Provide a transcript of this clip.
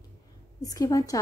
इसके बाद